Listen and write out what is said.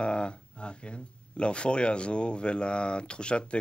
לאופוריה הזו ולתחושת.